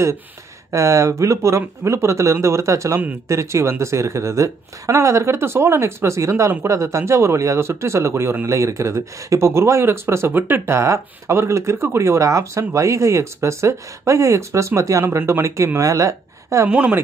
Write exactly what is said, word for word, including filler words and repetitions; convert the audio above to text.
விழுப்புரம், விழுப்புரத்திலிருந்து விருத்தாச்சலம், திருச்சி வந்து சேர்கிறது. ஆனால் அதற்கடுத்து சோழன் எக்ஸ்பிரஸ் இருந்தாலும் கூட அது தஞ்சாவூர் வழியாக சுற்றி செல்லக்கூடிய ஒரு நிலை இருக்கிறது. இப்போ குருவாயூர் எக்ஸ்பிரஸை விட்டுட்டா அவர்களுக்கு இருக்கக்கூடிய ஒரு option Vaigai express. Vaigai express மத்தியானம் ரெண்டு மணிக்கு மேலே, மூணு மணிக்கு.